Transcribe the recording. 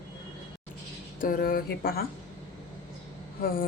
तर हे पहा.